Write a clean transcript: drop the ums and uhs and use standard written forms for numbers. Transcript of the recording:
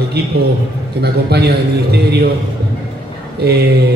Equipo que me acompaña del ministerio.